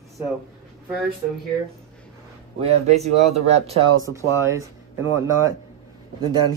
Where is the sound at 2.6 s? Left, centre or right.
Right.